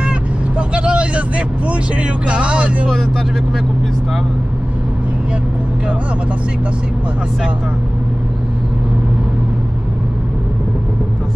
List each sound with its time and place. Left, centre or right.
0.6 s vehicle: right